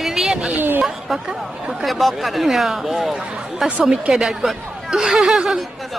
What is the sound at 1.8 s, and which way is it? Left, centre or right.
Speech, centre.